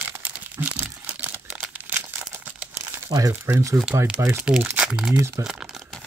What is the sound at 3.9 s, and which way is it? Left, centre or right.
Speech, centre.